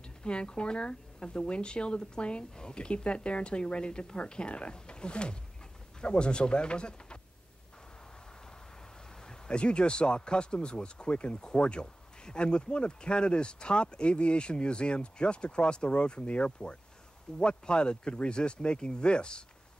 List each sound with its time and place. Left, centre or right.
0.0 s speech: left
9.1 s a sound: left
9.6 s speech: left